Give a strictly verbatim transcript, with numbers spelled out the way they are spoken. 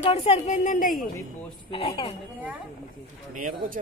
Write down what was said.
సరిపోయిందండి అయ్యి. మీదకి.